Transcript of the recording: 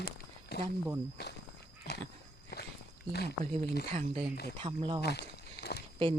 ด้านบน นี่ค่ะบริเวณทางเดินไปถ้ำลอด เป็น